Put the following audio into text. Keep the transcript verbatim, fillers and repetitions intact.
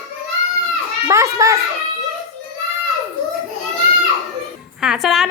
बस बस. हां, चला.